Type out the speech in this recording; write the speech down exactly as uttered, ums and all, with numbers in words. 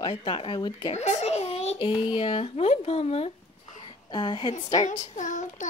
I thought I would get a, uh, what, Mama? Uh, head start.